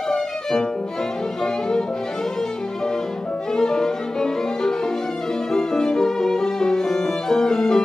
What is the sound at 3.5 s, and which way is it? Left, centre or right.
Violin, centre.